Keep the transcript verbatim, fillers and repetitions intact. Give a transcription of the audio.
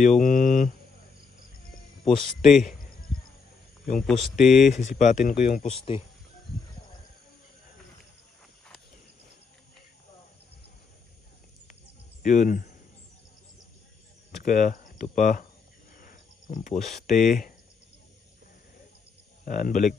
Yung poste. Yung poste, sisipatin ko yung poste. Yun. Kaya ito pa. Yung poste. Yan, balik.